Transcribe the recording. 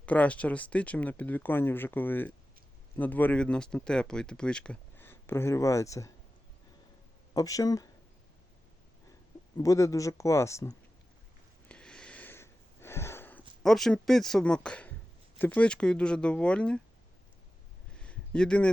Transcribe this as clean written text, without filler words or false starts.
Краще рости, чим на підвіконні, вже коли на дворі відносно тепло і тепличка прогрівається. В общем, буде дуже класно. В общем, підсумок. Тепличкою дуже довольні. Єдиний